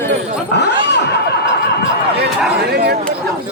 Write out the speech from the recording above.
ఆ!